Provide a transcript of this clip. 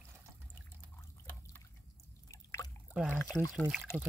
ปลาสวยๆ